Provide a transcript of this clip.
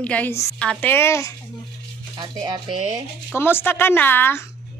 Guys, ate, Ate, ate. Kumusta ka na?